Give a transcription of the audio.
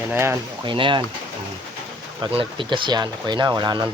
Yan na yan, okay na yan. Pag nagtigas yan, okay na, wala nang.